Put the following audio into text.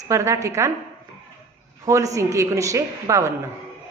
स्पर्धा ठिकाण हेलसिंकी 1952.